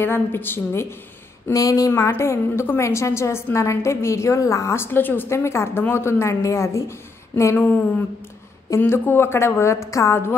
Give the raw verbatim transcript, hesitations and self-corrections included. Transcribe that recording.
అనిపించింది. నేను ఈ మాట ఎందుకు మెన్షన్ చేస్తున్నానంటే వీడియో లాస్ట్లో చూస్తే మీకు అర్థమవుతుందండి అది నేను ఎందుకు అక్కడ వర్త్ కాదు.